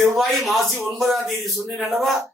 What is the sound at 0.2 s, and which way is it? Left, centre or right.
A man's voice, centre.